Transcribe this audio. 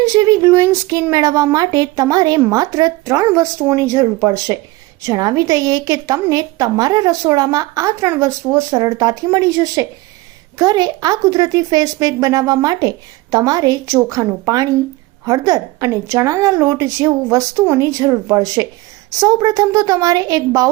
જેવી glowing skin મેળવવા માટે તમારે માત્ર ત્રણ વસ્તુઓની જરૂર પડશે. જણાવી દઈએ કે તમને તમારા રસોડામાં આ ત્રણ વસ્તુઓ સરળતાથી મળી જશે. ઘરે આ કુદરતી ફેસ પેક બનાવવા માટે તમારે ચોખાનું પાણી, હળદર અને ચણાના લોટ જેવું વસ્તુઓની જરૂર પડશે. સૌપ્રથમ તો તમારે એક બાઉલ.